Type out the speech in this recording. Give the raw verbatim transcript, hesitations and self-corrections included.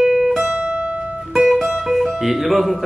이 일 번 손가락.